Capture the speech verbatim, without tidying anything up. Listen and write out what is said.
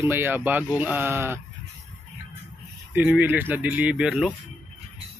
May uh, bagong uh, ten wheelers na deliver, no.